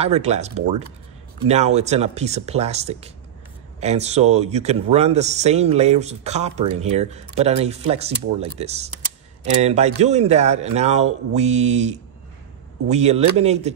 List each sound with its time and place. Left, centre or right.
0.0 s speech: centre